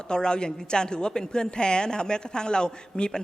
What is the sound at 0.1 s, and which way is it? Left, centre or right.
Speech, left.